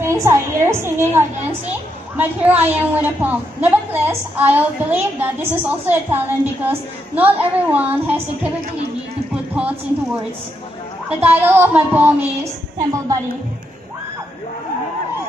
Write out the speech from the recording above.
Friends are either singing or dancing, but here I am with a poem. Nevertheless, I believe that this is also a talent because not everyone has the capability to put thoughts into words. The title of my poem is Temple Body.